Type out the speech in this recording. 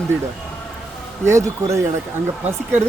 ஏது குறை எனக்கு? அங்கே பசிக்கிறது.